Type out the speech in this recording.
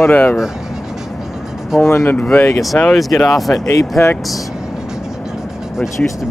Whatever. Pulling into Vegas. I always get off at Apex, which used to